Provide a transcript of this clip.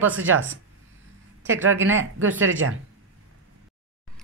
Basacağız. Tekrar yine göstereceğim.